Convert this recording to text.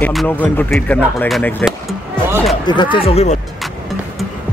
हम लोगों को इनको ट्रीट करना पड़ेगा नेक्स्ट डे। 31 हो गई।